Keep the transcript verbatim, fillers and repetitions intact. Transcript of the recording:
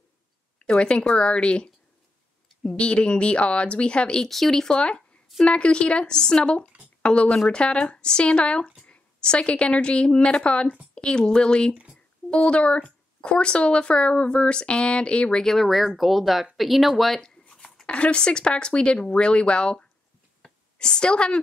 Though I think we're already beating the odds. We have a Cutiefly, Makuhita, Snubbull, Alolan Rattata, Sandile, Psychic Energy, Metapod, a Lily, Boldore, Corsola for our reverse, and a regular rare Golduck. But you know what? Out of six packs, we did really well. Still haven't